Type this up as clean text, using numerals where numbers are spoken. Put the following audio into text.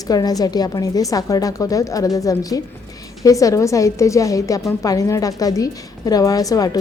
करण्यासाठी आपण इथे साखर टाकत आहोत अर्धा चमची. हे सर्व साहित्य जे आहे ते आपण पाणी न टाकता आधी रवाळ असं वाटून.